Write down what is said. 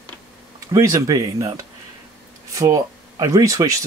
Reason being that I reswitched